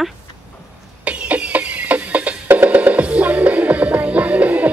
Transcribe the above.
(no speech)